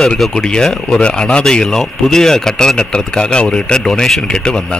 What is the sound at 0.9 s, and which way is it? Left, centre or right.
A man's voice, centre.